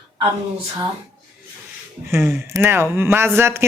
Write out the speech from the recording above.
আমি স্যার। নাও মাঝরাত।